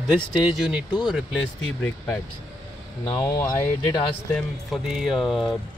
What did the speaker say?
This stage you need to replace the brake pads. Now I did ask them for the